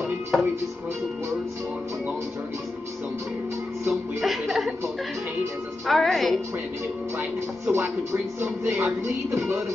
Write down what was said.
Unemployed, disgruntled words spawned from long journeys through somewhere, somewhere that only caused me pain as I All right. So cramming it with right, so I could bring some there. I bleed the blood of